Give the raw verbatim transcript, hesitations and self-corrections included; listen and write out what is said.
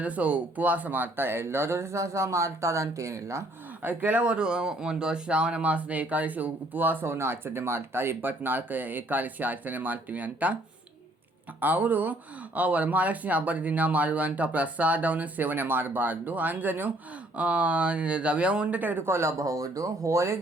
So ಉಪವಾಸ ಮಾಡ್ತಾರೆ. ಎಲ್ಲರೂ ಸಹ ಸಹ ಮಾಡ್ತಾರೆ ಅಂತೇನಿಲ್ಲ. ಕೆಲವರು ಒಂದು ಶ್ರಾವಣ ಮಾಸದ ಏಕಾದಶಿ ಉಪವಾಸವನ್ನು ಆಚರಣೆ ಮಾಡ್ತಾರೆ. ಇಪ್ಪತ್ನಾಲ್ಕು ಏಕಾದಶಿ ಆಚರಣೆ ಮಾಡ್ತೀವಿ ಅಂತ. ಅವರು ವರಮಹಾಲಕ್ಷ್ಮಿ ಹಬ್ಬದ ದಿನ ಮಾಡುವಂಥ ಪ್ರಸಾದವನ್ನು ಸೇವನೆ ಮಾಡಬಾರ್ದು. ಅಂದರೆ ನೀವು ರವೆ ಉಂಡೆ ತೆಗೆದುಕೊಳ್ಳಬಹುದು, ಹೋಳಿಗೆ.